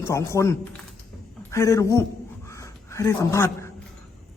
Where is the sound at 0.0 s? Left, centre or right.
Centre.